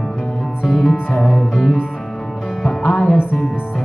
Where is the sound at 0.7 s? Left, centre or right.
Centre.